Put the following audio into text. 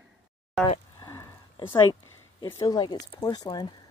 It's like, it feels like it's porcelain.